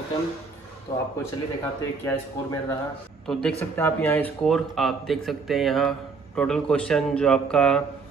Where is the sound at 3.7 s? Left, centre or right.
Centre.